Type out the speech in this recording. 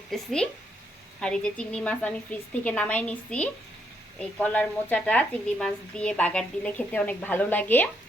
করতেছি। আর এই যে চিংড়ি মাছ আমি ফ্রিজ থেকে নামাই নিছি। এই কলার মোচাটা চিংড়ি মাছ দিয়ে বাগার দিলে খেতে অনেক ভালো লাগে।